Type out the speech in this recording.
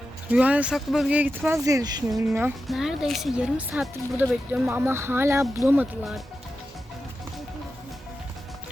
Rüya yasaklı bölgeye gitmez diye düşünüyorum ya. Neredeyse yarım saattir burada bekliyorum ama hala bulamadılar.